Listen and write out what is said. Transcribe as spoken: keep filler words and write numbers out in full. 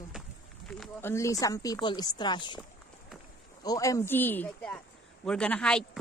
Only some people is trash. O M G. Like that. We're gonna hike.